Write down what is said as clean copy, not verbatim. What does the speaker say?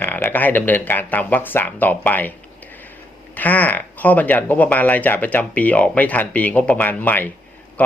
แล้วก็ให้ดำเนินการตามวรรค3ต่อไป ถ้าข้อบัญญัติงบประมาณรายจ่ายประจำปีออกไม่ทันปีงบประมาณใหม่